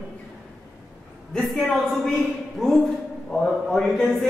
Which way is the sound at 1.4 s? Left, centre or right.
Centre.